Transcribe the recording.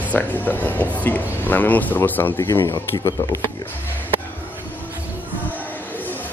Esaki ta un Ofir. Laga mi mustra boso un tiki mihó kiko ta Ofir.